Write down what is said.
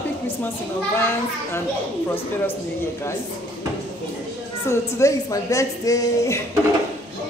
Happy Christmas in advance and prosperous New Year, guys. So today is my birthday.